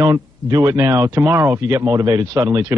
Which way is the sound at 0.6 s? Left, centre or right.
Right.